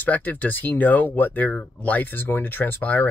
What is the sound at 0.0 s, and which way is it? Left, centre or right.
Speech, left.